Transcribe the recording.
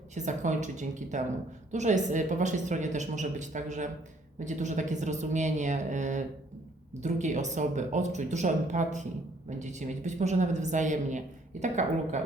Się zakończy dzięki temu. Dużo jest, po Waszej stronie też może być tak, że będzie duże takie zrozumienie drugiej osoby, odczuć, dużo empatii będziecie mieć, być może nawet wzajemnie. I taka ulga.